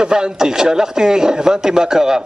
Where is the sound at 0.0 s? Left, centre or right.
Centre.